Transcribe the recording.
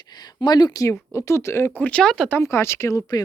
Малюків. Отут курчата, там качки лупили.